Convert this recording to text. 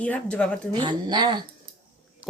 কি ভাবছো বাবা তুমি? ঠান্ডা।